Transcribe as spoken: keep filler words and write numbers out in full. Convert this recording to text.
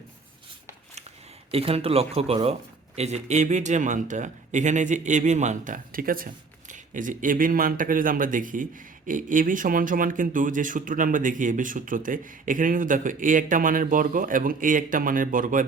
এখানে একটু লক্ষ্য করো, এই যে এ বির যে মানটা, এখানে এই যে এ বির মানটা, ঠিক আছে, এই যে এ বির মানটাকে যদি আমরা দেখি, এই এ বি সমান সমান কিন্তু যে সূত্রটা আমরা দেখি এ বির সূত্রতে, এখানে কিন্তু দেখো এই একটা মানের বর্গ এবং এই একটা মানের বর্গ।